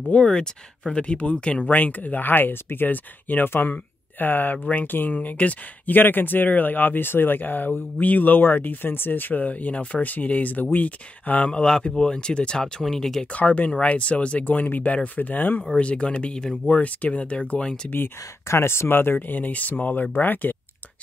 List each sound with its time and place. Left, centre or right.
0.1 s speech: centre
1.7 s speech: left
3.4 s speech: left
3.7 s speech: left; by 13.3 s centre
13.3 s speech: left
15.8 s speech: left
16.7 s speech: left
17.8 s speech: left
18.5 s speech: left